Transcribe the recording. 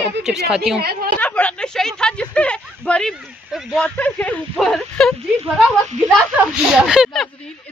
Chips खाती हूँ। थोड़ा बड़ा नशई था जिसने भरी बोतल के ऊपर जी भरा हुआ गिलास रख दिया।